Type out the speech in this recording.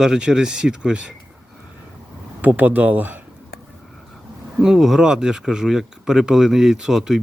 Навіть через сітку ось попадало. Ну, град, я ж кажу, як перепелине яйцо, а то й.